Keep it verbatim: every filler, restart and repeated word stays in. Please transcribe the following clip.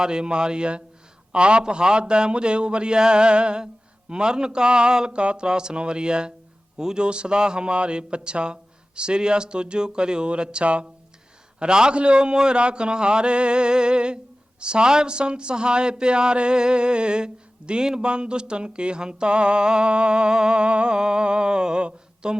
मारियै। आप हाथ दै मुझे उबरियै, मरन काल का त्रास निवरियै। हूजो सदा हमारे पच्छा, स्री असिधुज जू करियो रच्छा। राख लेहु मोहि राखनहारे, साहिब संत सहाय प्यारे। दीन बंधु दुष्टन के हंता, तुम।